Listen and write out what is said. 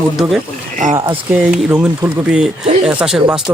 উদ্যোগে আজকে এই রঙিন ফুলকপি চাষের বাস্তব।